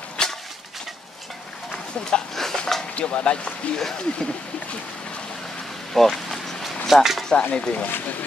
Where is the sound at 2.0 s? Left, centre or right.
Left.